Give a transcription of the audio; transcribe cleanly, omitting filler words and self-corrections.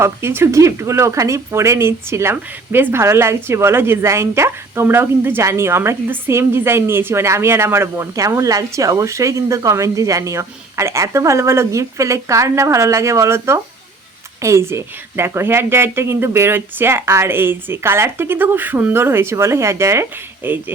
সব কিছু গিফটগুলো ওখানেই পরে নিচ্ছিলাম। বেশ ভালো লাগছে বলো ডিজাইনটা, তোমরাও কিন্তু জানিও। আমরা কিন্তু সেম ডিজাইন নিয়েছি, মানে আমি আর আমার বোন। কেমন লাগছে অবশ্যই কিন্তু কমেন্টে জানিও। আর এত ভালো ভালো গিফট পেলে কার না ভালো লাগে বলো তো। এই যে দেখো হেয়ার ড্রায়ারটা কিন্তু বেরোচ্ছে, আর এই যে কালারটা কিন্তু খুব সুন্দর হয়েছে বলো হেয়ার ড্রায়ারের। এই যে।